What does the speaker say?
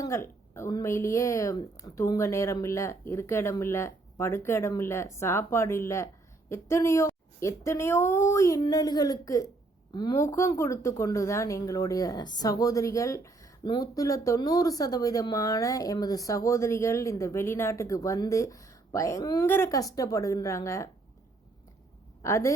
உண்மையிலேயே தூங்க நேரம் இல்லை, இருக்க இடம் இல்லை, படுக்க இடம் இல்லை, சாப்பாடு இல்லை, எத்தனையோ எத்தனையோ இன்னல்களுக்கு முகம் கொடுத்து கொண்டு தான் எங்களுடைய சகோதரிகள் 100ல் 90% எமது சகோதரிகள் இந்த வெளிநாட்டுக்கு வந்து பயங்கர கஷ்டப்படுகின்றாங்க. அது.